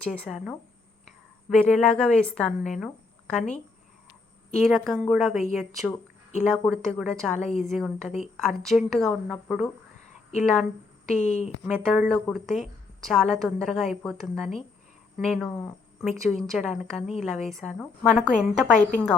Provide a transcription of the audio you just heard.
చేశాను. వేరేలాగా వేస్తాను నేను, కానీ ఈ రకం కూడా వేయచ్చు. ఇలా కుడితే కూడా చాలా ఈజీగా ఉంటుంది. అర్జెంటుగా ఉన్నప్పుడు ఇలాంటి మెథడ్లో కుడితే చాలా తొందరగా అయిపోతుందని నేను మీకు చూపించడానికని ఇలా వేశాను. మనకు ఎంత పైపింగ్.